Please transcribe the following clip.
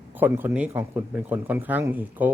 คนคนนี้ของคุณเป็นคนค่อนข้างมีอีโก้